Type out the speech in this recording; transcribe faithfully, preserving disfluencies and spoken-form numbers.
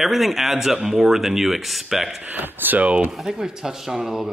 Everything adds up more than you expect. So I think we've touched on it a little bit.